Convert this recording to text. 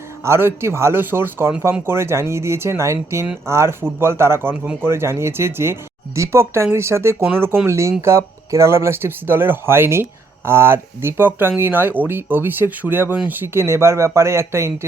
আরও একটি ভালো সোর্স কনফার্ম করে জানিয়ে দিয়েছে, 19R football, তারা কনফার্ম করে জানিয়েছে যে দীপক টাংরির সাথে কোনোরকম link up Kerala Blasters FC দলের হয়নি। আর দীপক টাংরি নয়, অভিষেক সূর্যবংশীকে নেবার ব্যাপারে একটা।